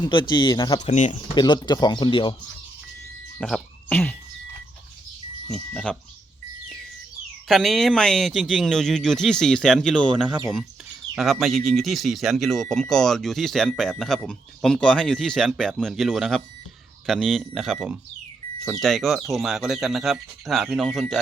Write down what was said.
ตัว G นะครับคันนี้เป็นรถเจ้าของคนเดียว นะครับ นี่นะครับ คันนี้ไม่จริงๆอยู่ที่400,000กิโลนะครับผม นะครับไม่จริงๆอยู่ที่400,000กิโลผมกออยู่ที่180,000นะครับผมกอให้อยู่ที่180,000กิโลนะครับ คันนี้นะครับผม สนใจก็โทรมาก็แล้วกันนะครับ ถ้าพี่น้องสนใจ